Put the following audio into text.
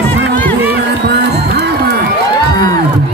19 sama saja.